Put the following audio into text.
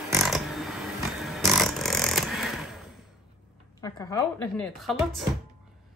هكا هاو لهنا تخلط.